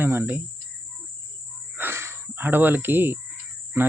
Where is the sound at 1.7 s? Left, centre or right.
Right.